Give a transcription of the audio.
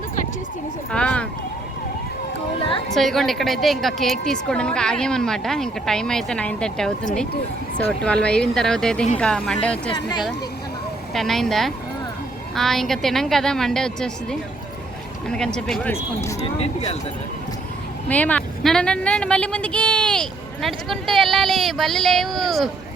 Cut చేసి తినేసి. So ఇదిగోండి, ఇక్కడైతే ఇంకా కేక్ తీసుకోవడానికి ఆగామన్నమాట. ఇంకా టైం అయితే 9:30 అవుతుంది. సో 12 అయిన తర్వాత అయితే ఇంకా మండే వచ్చేస్తుంది కదా. 10 అయిందా? ఇంకా తినం కదా, మండే వచ్చేస్తుంది, అందుకని చెప్పి తీసుకుంటున్నాం మేము. నడండి, మళ్ళీ ముందుకి నడుచుకుంటూ వెళ్ళాలి, బళ్ళు లేవు.